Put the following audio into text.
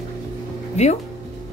Viu?